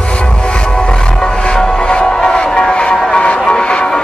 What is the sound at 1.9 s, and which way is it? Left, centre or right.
Music, left.